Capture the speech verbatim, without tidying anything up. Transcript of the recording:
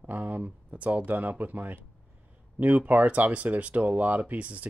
Um, it's all done up with my new parts. Obviously, there's still a lot of pieces to